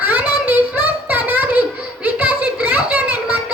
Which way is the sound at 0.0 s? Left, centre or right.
Right.